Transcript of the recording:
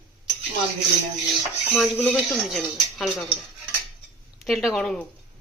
মাছ ভেজে নেওয়া যাবে। মাছগুলোকে একটু ভেজে নেবো হালকা করে, তেলটা গরম হোক।